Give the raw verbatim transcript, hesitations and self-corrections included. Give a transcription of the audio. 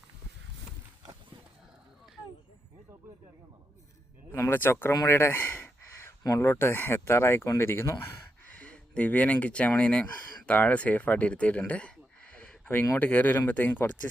നമ്മൾ ചൊക്രമുടിയുടെ മുകളിലോട്ട് എത്താറായിക്കൊണ്ടിരിക്കുന്നു. ദിവ്യനും കിച്ചാമണീനെയും താഴെ സേഫായിട്ട് ഇരുത്തിയിട്ടുണ്ട്. അപ്പോൾ ഇങ്ങോട്ട് കയറി വരുമ്പോഴത്തേക്കും കുറച്ച്.